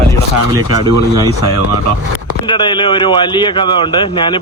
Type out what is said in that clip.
ഫാമിലിയൊക്കെ അടിപൊളി നൈസ് ആയിരുന്നു കേട്ടോ. ഇതിന്റെ ഇടയിൽ ഒരു വലിയ കഥ ഉണ്ട്. ഞാൻ.